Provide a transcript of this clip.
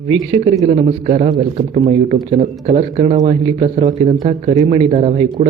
ವೀಕ್ಷಕರಿಗೆಲ್ಲ ನಮಸ್ಕಾರ. Welcome to my YouTube channel. Colors Kannada ವಾಹಿನಿಯಲ್ಲಿ ಪ್ರಸಾರವಾಗ್ತಿದ್ದಂಥ ಕರಿಮಣಿ ಧಾರಾವಾಹಿ ಕೂಡ.